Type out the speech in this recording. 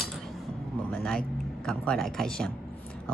我们来赶快来开箱。